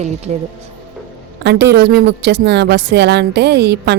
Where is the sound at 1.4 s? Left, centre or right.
Right.